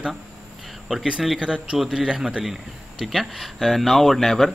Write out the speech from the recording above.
था और किसने लिखा था? चौधरी रहमत अली ने, ठीक है। नाउ और नेवर।